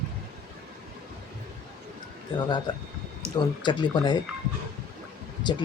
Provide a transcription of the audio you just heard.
हे बघा, आता दोन चकली पण आहे. चकली.